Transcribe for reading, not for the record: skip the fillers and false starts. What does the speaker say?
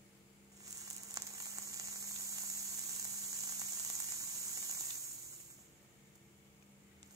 (no speech)